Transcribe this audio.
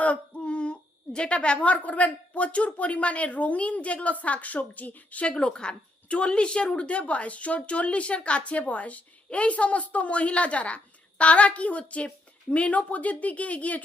যেটা ব্যবহার করবেন, প্রচুর পরিমাণে রঙিন যেগুলো শাকসবজি সেগুলো খান। 40-এর ঊর্ধ্বে বয়স, 40-এর কাছে বয়স, এই সমস্ত মহিলা যারা, তারা কি হচ্ছে, মেনোপজের দিকে এগিয়ে।